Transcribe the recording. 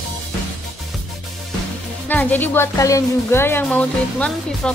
Nah, jadi buat kalian juga yang mau treatment Vipro